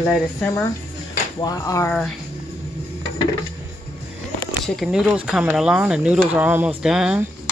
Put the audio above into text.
Let it simmer while our chicken noodles coming along. The noodles are almost done.